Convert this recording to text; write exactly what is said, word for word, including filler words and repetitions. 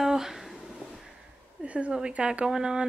So this is what we got going on.